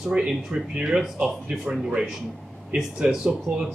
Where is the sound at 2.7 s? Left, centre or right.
Centre.